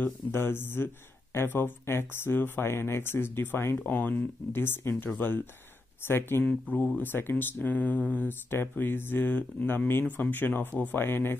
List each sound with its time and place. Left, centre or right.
0.0 s speech: left
6.4 s speech: centre